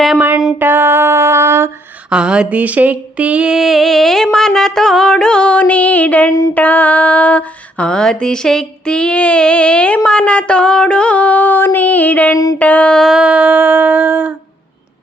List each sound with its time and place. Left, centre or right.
0.6 s music: right
2.0 s speech: centre
3.5 s music: centre; by 6.3 s left
6.5 s mantra: left
13.1 s speech: centre